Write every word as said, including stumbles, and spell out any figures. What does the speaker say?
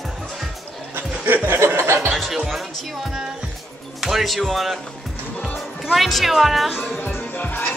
Morning, Chiawana. Chiawana. Morning, Chiawana. Good morning, Chiawana.